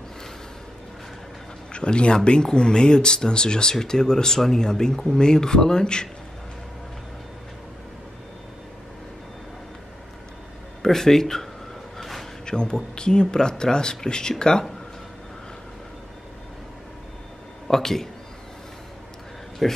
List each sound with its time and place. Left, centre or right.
1.7 s speech: left
10.8 s speech: centre
12.0 s a sound: centre
12.4 s speech: left
17.6 s speech: centre
19.6 s speech: centre